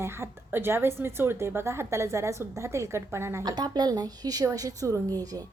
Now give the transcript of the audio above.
हात ज्यावेळेस मी चोळते बघा, हाताला जरासुद्धा तेलकटपणा नाही. आता आपल्याला ना ही शेव अशी चुरून घ्यायची.